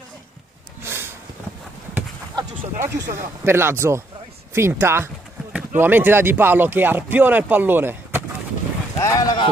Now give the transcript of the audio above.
Per Lazzo, finta, nuovamente da Di Palo che arpiona il pallone.